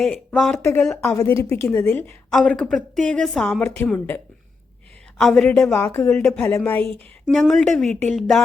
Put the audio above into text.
വാർത്തകൾ അവതരിപ്പിക്കുന്നതിൽ അവർക്ക് പ്രത്യേക സാമർഥ്യമുണ്ട്. അവരുടെ വാക്കുകളുടെ ഫലമായി ഞങ്ങളുടെ വീട്ടിൽ.